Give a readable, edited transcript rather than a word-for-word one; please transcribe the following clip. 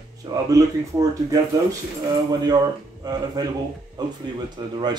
So I'll be looking forward to get those when they are available, hopefully with the right